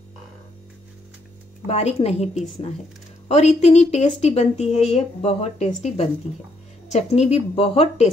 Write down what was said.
बारीक नहीं पीसना है। और इतनी टेस्टी बनती है ये, बहुत टेस्टी बनती है। चटनी भी बहुत टेस्टी।